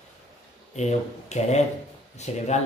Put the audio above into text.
Querer celebrar.